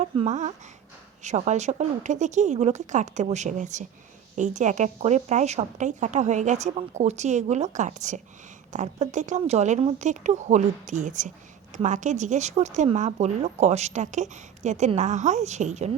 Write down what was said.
মা সকাল সকাল উঠে দেখি এগুলোকে কাটতে বসে গেছে। এই যে এক এক করে প্রায় সবটাই কাটা হয়ে গেছে এবং কচি এগুলো কাটছে। তারপর দেখলাম জলের মধ্যে একটু হলুদ দিয়েছে। মাকে জিজ্ঞেস করতে মা বলল কষটাকে যাতে না হয় সেই জন্য।